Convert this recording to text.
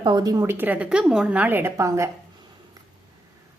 பகுதி முடிக்கிறதுக்கு 3 நாள் எடுப்பாங்க.